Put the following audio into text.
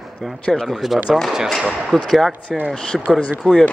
To ciężko chyba, co? Bardzo ciężko. Krótkie akcje, szybko ryzykuje.